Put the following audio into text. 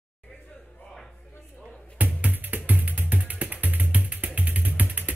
(no speech)